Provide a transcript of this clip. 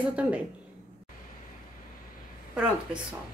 Também. Pronto, pessoal.